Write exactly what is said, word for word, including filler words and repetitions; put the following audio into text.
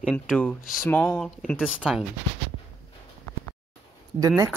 into small intestine. The next